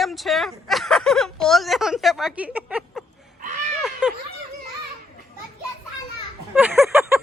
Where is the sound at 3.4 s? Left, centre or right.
Right.